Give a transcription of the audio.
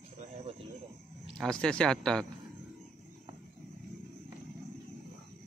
आस्ते आस्ते हात टाक.